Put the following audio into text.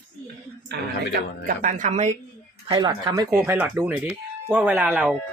ทำให้ดูนะครับ กัปตันทำให้ pilot ทำให้ co-pilot ดูหน่อยดิว่าเวลาเรา